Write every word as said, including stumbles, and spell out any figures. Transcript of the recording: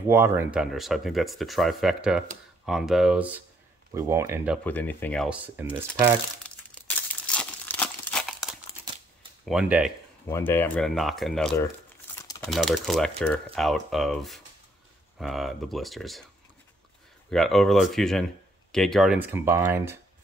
Water and Thunder. So I think that's the trifecta on those. We won't end up with anything else in this pack. One day, one day I'm gonna knock another, another collector out of uh, the blisters. We got Overload Fusion, Gate Guardians combined.